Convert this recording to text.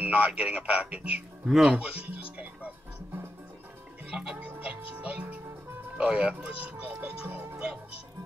Not getting a package. No. Well, she just came back. It might be a package fake. Oh yeah. But she going back to her rebels.